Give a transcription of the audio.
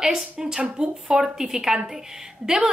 Es un champú fortificante. Debo